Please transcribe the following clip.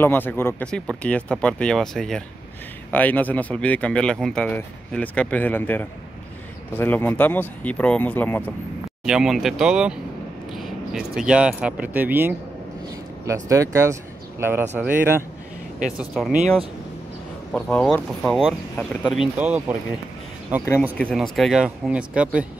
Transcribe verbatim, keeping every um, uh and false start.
Lo más seguro que sí, porque ya esta parte ya va a sellar. Ahí no se nos olvide cambiar la junta de, del escape delantera. Entonces lo montamos y probamos la moto. Ya monté todo. Este, ya apreté bien las tuercas, la abrazadera, estos tornillos. Por favor, por favor, apretar bien todo porque no queremos que se nos caiga un escape.